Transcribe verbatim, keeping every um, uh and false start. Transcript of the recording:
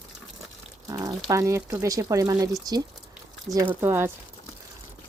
আর পানি একটু বেশি পরিমাণে দিচ্ছি, যেহেতু আজ।